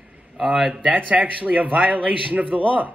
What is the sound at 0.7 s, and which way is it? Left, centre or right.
A man's voice, right.